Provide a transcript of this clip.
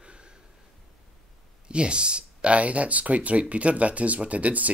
Yes, aye, that's quite right, Peter. That is what I did say.